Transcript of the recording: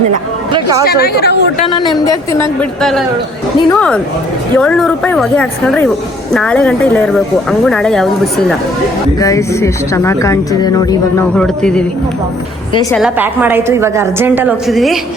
ಇಲ್ಲ. ಚೆನ್ನಾಗಿರೋ ಊಟನ ನೆಮ್ಮದಿಯಾಗಿ ತಿನ್ನಕ್ ಬಿಡ್ತಾ ಇಲ್ಲ ಇವಳು. ನೀನು 700 ರೂಪಾಯಿ ಹೊಗೆ ಹಾಕ್ಸ್ಕೊಂಡ್ರೆ ನಾಳೆ ಗಂಟೆ ಇಲ್ಲೇ ಇರಬೇಕು. ಹಂಗೂ ನಾಳೆ ಯಾವ್ದು ಬಸ್ ಇಲ್ಲ. ಗೈಸ್, ಎಷ್ಟು ಚೆನ್ನಾಗಿ ಕಾಣ್ತಿದೆ ನೋಡಿ. ಇವಾಗ ನಾವು ಹೊರಡ್ತಿದೀವಿ. ಗೈಸ್, ಎಲ್ಲ ಪ್ಯಾಕ್ ಮಾಡಾಯ್ತು. ಇವಾಗ ಅರ್ಜೆಂಟಲ್ಲಿ ಹೋಗ್ತಿದೀವಿ.